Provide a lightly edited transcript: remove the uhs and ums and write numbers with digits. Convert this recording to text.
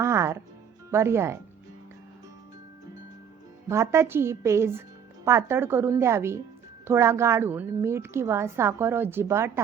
आहार पर्याय. भाताची पेज पातळ करून द्यावी. थोडा गाळून मीठ किंवा साखर अजिबात.